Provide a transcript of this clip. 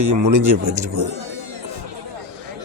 முடிஞ்சு பார்த்துட்டு போகுது.